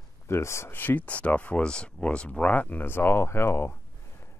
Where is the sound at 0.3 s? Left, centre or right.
Left.